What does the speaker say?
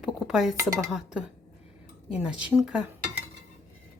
Покупається багато. І начинка.